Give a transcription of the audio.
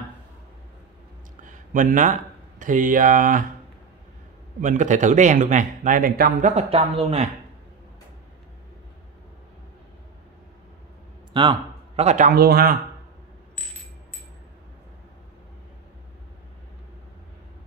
Mình á thì mình có thể thử đèn được nè. Đây đèn trong rất là trong luôn nè. Không, rất là trong luôn ha.